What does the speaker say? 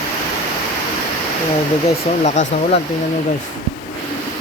Grabe guys, oh, lakas ng ulan. Tingnan nyo guys.